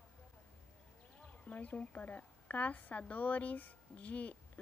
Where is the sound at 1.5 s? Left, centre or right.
Left.